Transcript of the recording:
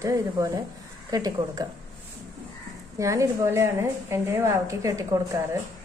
ഇതുപോലെ കെട്ടിക്കൊടുക്കാം. ഞാൻ ഇതുപോലെയാണ് എന്റെ വാവയ്ക്ക് കെട്ടിക്കൊടുക്കാറ്.